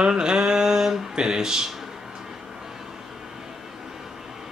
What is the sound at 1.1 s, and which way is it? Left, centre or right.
Speech, right.